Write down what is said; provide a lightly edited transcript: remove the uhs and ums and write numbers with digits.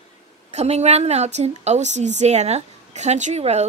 Coming round the mountain, Oceana, Country Road.